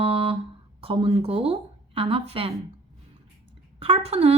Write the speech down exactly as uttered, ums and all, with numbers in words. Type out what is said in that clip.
거문고 and a fan. Carp는.